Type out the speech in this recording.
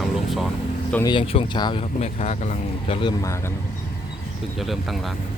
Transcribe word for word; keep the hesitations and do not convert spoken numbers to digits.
หลวงสองตรงนี้ยังช่วงเช้าอยู่ครับแม่ค้ากำลังจะเริ่มมากันนะครับ เพิ่งจะเริ่มตั้งร้านกัน